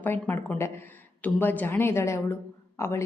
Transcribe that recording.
Appoint ಮಾಡಿಕೊಂಡೆ. ತುಂಬ ಜಾಣೆ ಇದ್ದಾಳೆ ಅವಳು. ಅವಳಿಗೆ.